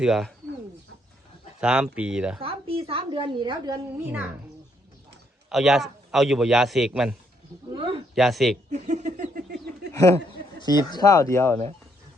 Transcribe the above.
เทื่อ 3 ปีละ 3 ปี 3 เดือนนี่แล้วเดือนมีนา เอายาเอาอยู่บ่ยาเสกมัน ยาเสก ฉีดข้าวเดียวนะ